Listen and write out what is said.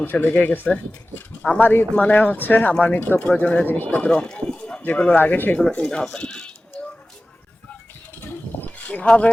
লেগে গেছে। আমার ঈদ মানে হচ্ছে আমার নিত্য প্রয়োজনীয় জিনিসপত্র যেগুলো লাগে সেগুলো কিনতে হবে। কিভাবে?